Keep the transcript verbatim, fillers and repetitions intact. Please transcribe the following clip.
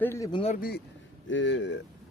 Belli bunlar bir e,